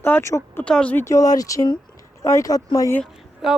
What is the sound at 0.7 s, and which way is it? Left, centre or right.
Speech, centre.